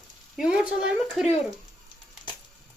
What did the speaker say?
Yumurtalarımı kırıyorum.